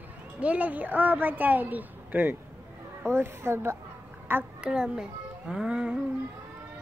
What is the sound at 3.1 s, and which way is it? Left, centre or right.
Speech, right.